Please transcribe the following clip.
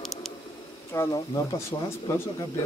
Ah, não. Não, passou raspando sua cabeça.